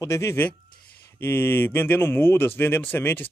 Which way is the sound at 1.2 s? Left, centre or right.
Left.